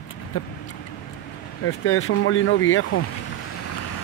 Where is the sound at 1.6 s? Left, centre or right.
Left.